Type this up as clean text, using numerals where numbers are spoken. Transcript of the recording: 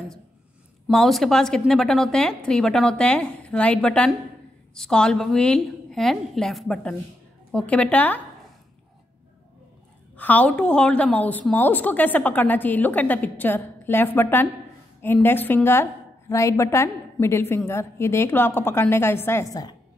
Mouse के पास कितने button होते हैं? 3 बटन होते हैं, right button, scroll wheel and left button. Okay बेटा। How to hold the mouse, mouse को कैसे पकड़ना चाहिए? Look at the picture. Left button, index finger, right button, middle finger. ये देख लो, आपको पकड़ने का हिस्सा ऐसा है।